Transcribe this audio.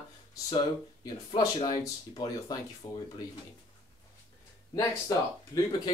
So you're going to flush it out, your body will thank you for it, believe me. Next up, lubrication.